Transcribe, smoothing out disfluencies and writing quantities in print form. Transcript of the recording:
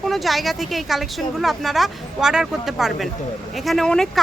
কোনো জায়গা থেকে এই কালেকশনগুলো আপনারা অর্ডার করতে পারবেন। এখানে অনেক।